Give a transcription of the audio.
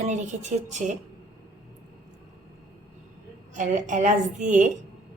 এখানে রেখেছি হচ্ছে এলাচ দিয়ে।